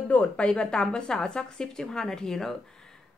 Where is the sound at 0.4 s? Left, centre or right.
Centre.